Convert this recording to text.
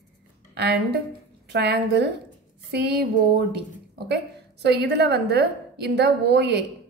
And triangle COD. Okay, so இதில் வந்து இந்த OA.